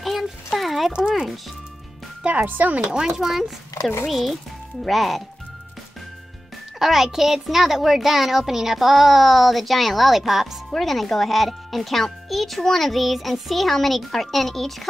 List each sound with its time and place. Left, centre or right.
0.6 s a sound: centre
0.9 s speech: right
2.4 s speech: right
2.9 s speech: right
3.3 s a child's voice: centre
6.8 s a child's voice: centre
10.7 s a child's voice: centre